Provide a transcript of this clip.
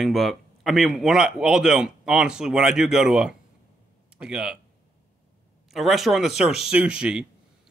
But I mean, although honestly, when I do go to a restaurant that serves sushi,